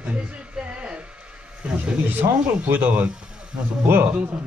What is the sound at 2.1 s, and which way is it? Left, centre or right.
Speech, right.